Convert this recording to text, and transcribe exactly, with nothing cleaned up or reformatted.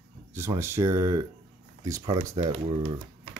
Just want to share these products that were